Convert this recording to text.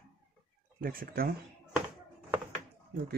देख सकते हो, जो कि।